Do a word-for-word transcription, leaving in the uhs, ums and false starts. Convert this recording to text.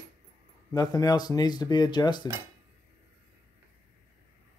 Nothing else needs to be adjusted.